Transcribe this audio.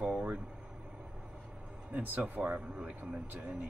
Forward. And so far I haven't really come into any